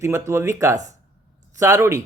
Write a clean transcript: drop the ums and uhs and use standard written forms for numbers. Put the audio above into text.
व्यक्तिमत्व विकास, चारोळी.